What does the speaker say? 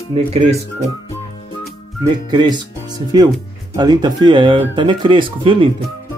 Negresco. Negresco, você viu? A Linta, filha, tá negresco, viu, Linta?